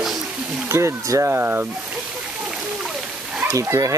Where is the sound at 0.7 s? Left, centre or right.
Right.